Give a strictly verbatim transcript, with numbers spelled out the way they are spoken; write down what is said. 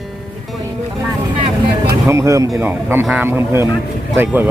ประมาณ เฮิมเฮิมๆพี่น้องห้ามห้ามเฮิมเฮิมๆใส่กล้วย.